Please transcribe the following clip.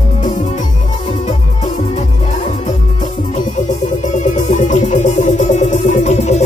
(no speech)